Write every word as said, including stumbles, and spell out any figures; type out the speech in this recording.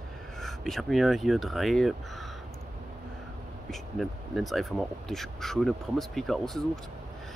Ich habe mir hier drei, ich nenne es einfach mal optisch schöne Pommes-Pieker ausgesucht.